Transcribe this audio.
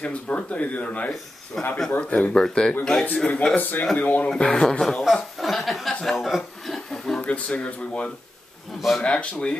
Tim's birthday the other night, so happy birthday. Happy birthday. We won't sing, we don't want to embarrass ourselves. So if we were good singers, we would. But actually,